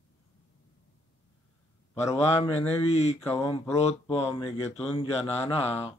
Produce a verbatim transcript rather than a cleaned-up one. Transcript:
پروا مې نه وي کوم پروت په مېږیتون جانانه.